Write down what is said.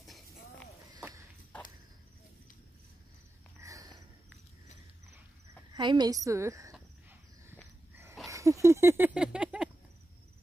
Hi, Mesu.